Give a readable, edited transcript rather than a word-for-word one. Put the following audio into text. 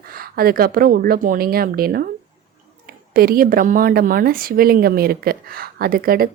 அதுக்கப்புறம் உள்ளே போனீங்க அப்படின்னா பெரிய பிரம்மாண்டமான சிவலிங்கம் இருக்குது. அதுக்கடுத்து.